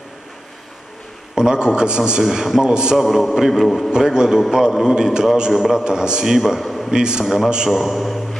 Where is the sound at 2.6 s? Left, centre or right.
Right.